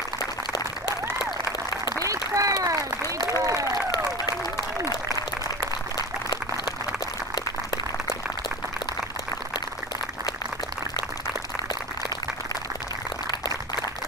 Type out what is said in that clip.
Big purr, big purr.